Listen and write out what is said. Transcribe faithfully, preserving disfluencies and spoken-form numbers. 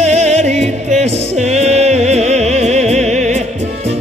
Y te sé.